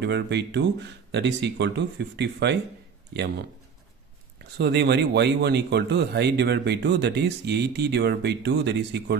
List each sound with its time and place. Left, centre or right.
0.0 s a man's voice: right
4.6 s speech: right